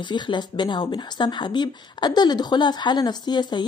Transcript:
في خلاف بينها وبين حسام حبيب أدى لدخولها في حالة نفسية سيئة.